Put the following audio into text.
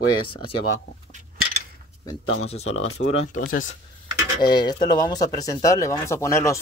Pues hacia abajo. Aventamos eso a la basura. Entonces, este lo vamos a presentar. Le vamos a poner los